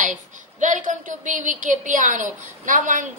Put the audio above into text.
Guys, welcome to BVK Piano. Now I'm